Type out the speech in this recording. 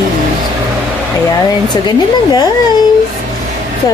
Ayan. So, ganyan lang guys.